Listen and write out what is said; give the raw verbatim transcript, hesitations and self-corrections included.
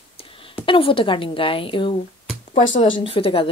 Eu não vou tagar ninguém, eu... quase toda a gente foi tagada.